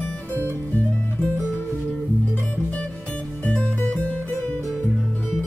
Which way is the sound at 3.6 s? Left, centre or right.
Left.